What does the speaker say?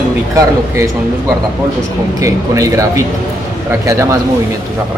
Lubricar lo que son los guardapolvos, ¿con qué? Con el grafito, para que haya más movimiento, o sea, para